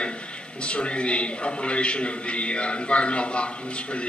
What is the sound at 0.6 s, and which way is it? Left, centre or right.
A man's voice, left.